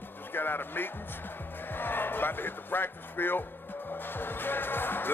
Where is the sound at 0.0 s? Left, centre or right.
Left.